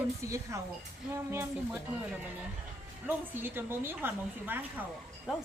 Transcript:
สีเขาแม่มแม่มอยู่หมดมือแล้วมื้อนี้ ลงสีจนบ่มีหอดหมองสิว่างเขา ลง